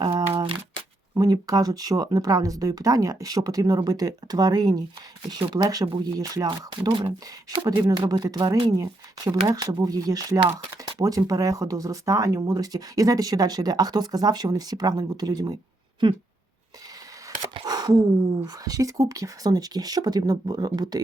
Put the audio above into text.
Мені кажуть, що неправильно задаю питання, що потрібно робити тварині, щоб легше був її шлях. Добре, що потрібно зробити тварині, щоб легше був її шлях, потім переходу, зростанню, мудрості. І знаєте, що далі йде? А хто сказав, що вони всі прагнуть бути людьми? Фу, шість кубків, сонечки, що потрібно бути?